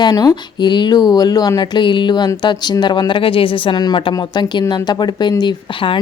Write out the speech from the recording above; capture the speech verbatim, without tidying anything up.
ఇల్లు ఒళ్ళు అన్నట్లు ఇల్లు అంతా చిందరవందరగా చేసేసాను అనమాట. మొత్తం కిందంతా పడిపోయింది. హ్యాండ్.